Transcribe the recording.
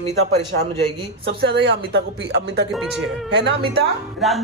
अमिता परेशान हो जाएगी। सबसे ज्यादा ये अमिता के पीछे है, है ना अमिता? रात।